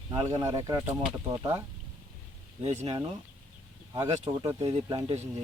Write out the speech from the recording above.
4.5 ఎకరా టమోటా తోట వేసినాను. ఆగస్టు 1వ తేదీ ప్లాంటేషన్.